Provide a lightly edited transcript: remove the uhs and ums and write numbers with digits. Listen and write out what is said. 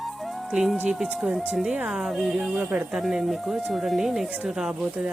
Clean చేయించుకొని వచ్చింది. ఆ వీడియో కూడా పెడతాను నేను మీకు, చూడండి. నెక్స్ట్ రాబోతుంది.